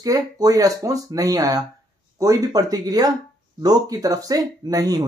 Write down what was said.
के कोई रेस्पॉन्स नहीं आया, कोई भी प्रतिक्रिया डॉग की तरफ से नहीं हुई।